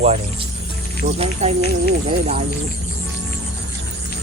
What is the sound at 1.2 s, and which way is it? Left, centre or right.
Speech, centre.